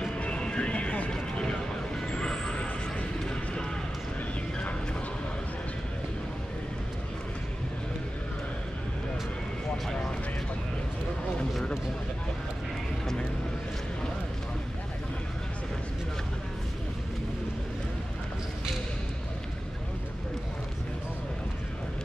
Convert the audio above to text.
Convertible. Camaro.